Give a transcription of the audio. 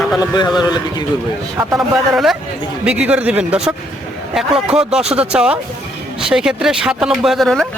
97,000 হলে বিক্রি করবো। 97,000 হলে বিক্রি করে দিবেন। দর্শক, 1,10,000 চাওয়া, সেই ক্ষেত্রে 97,000 হলে।